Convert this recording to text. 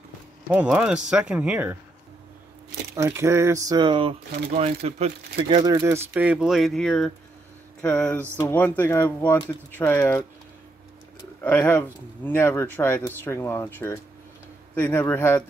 Hold on a second here. Okay, so I'm going to put together this Beyblade here, because the one thing I wanted to try out, I have never tried a string launcher. They never had.